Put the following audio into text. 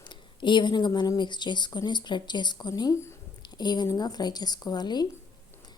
ఈవెన్గా మనం మిక్స్ చేసుకొని స్ప్రెడ్ చేసుకొని ఈవెన్గా ఫ్రై చేసుకోవాలి.